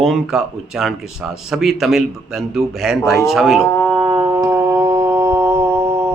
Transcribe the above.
ओम का उच्चारण के साथ सभी तमिल बंधु बहन भाई शामिल हो।